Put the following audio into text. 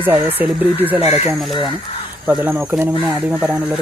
ആയ സെലിബ്രിറ്റീസിൽ ആരൊക്കെയാണെന്നുള്ളതാണ്. അപ്പോൾ അതെല്ലാം നോക്കുന്നതിന് മുന്നേ ആദ്യമേ പറയാനുള്ളൊരു